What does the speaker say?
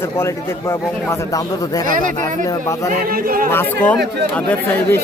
Quality দেখবো এবং মাছের দাম তো দেখা যায় না, আসলে বাজারে মাছ কম আর ব্যবসায়ী বেশি।